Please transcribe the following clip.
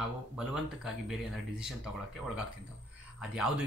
ನಾವು ಬಲವಂತಕ್ಕಾಗಿ ಬೇರೆ ಏನಾದ್ರು ಡಿಸಿಷನ್ ತೊಗೊಳಕ್ಕೆ ಒಳಗಾಗ್ತಿದ್ದೆವು. ಅದು ಯಾವುದು.